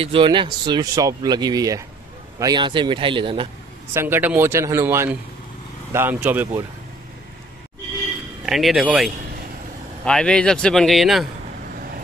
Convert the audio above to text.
जो है ना स्वीट शॉप लगी हुई है भाई, यहाँ से मिठाई ले जाना। संकट मोचन हनुमान धाम चौबेपुर। एंड ये देखो भाई, हाईवे जब से बन गई है ना,